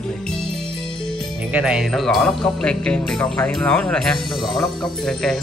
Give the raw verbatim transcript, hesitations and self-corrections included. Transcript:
Những cái này thì nó gõ lóc cốc len keng thì không phải nói nữa rồi ha, nó gõ lóc cốc len keng.